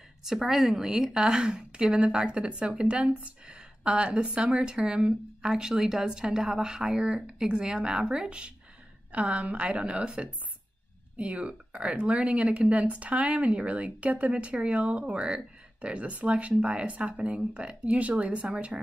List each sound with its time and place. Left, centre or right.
0.2 s a woman's voice: centre